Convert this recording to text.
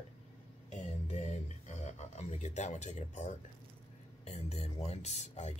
And then I'm gonna get that one taken apart. And then once I